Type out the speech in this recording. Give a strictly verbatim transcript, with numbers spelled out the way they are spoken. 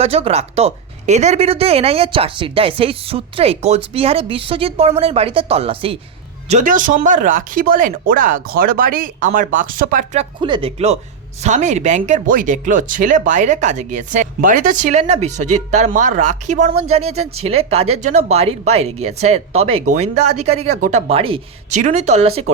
যোগাযোগ রাখত। এদের বিরুদ্ধে এনআইএ চার্জশিট দেয়। সেই সূত্রেই কোচবিহারে বিশ্বজিৎ বর্মনের বাড়িতে তল্লাশি। যদিও সোমবার রাখি বলেন, ওরা ঘরবাড়ি আমার বাক্স পাটরা খুলে দেখলো, স্বামীর ব্যাংকের বই দেখলো, ছেলে বাইরে কাজে গিয়েছে। বাড়িতে ছিলেন না বিশ্বজিৎ। তার মা রাখি বর্মন জানিয়েছেন, ছেলে কাজের জন্য বাড়ির বাইরে গিয়েছে। তবে গোয়েন্দা আধিকারিকরা গোটা বাড়ি চিরুনি তল্লাশি।